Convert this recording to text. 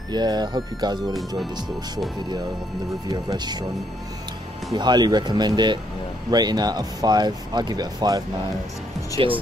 Yeah, I hope you guys all enjoyed this little short video of the review of Restaurant. We highly recommend it. Yeah. Rating out of 5. I'll give it a 5, man. Chill.